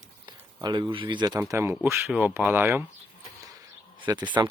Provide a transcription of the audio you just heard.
Ale już widzę, tamtemu uszy opadają. Niestety sam.